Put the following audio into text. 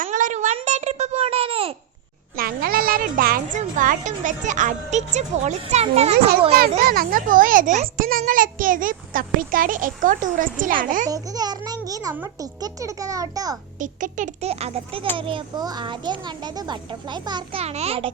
ഞങ്ങളൊരു one day trip പോണേന്. ഞങ്ങളെല്ലാരും ഡാൻസും പാട്ടും വെച്ച് അടിച്ച് പൊളിച്ചാണ് സ്ഥലത്താണ് ഞങ്ങൾ പോയത്. ഫസ്റ്റ് ഞങ്ങൾ എത്തിയത് കപ്രിക്കാട് എക്കോ ടൂറിസ്റ്റിലാണ്. അകത്തേക്ക് കയറണമെങ്കിൽ നമ്മൾ ടിക്കറ്റ് എടുക്കണം കേട്ടോ. ടിക്കറ്റ് എടുത്ത് അകത്ത് കയറിയപ്പോ ആദ്യം കണ്ടത് ബട്ടർഫ്ലൈ പാർക്കാണ്.